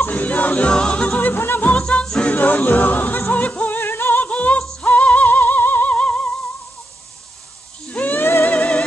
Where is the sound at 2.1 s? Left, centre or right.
Centre.